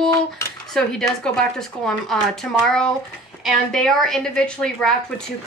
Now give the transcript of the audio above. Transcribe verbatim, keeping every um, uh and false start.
So he does go back to school on, uh, tomorrow, and they are individually wrapped with two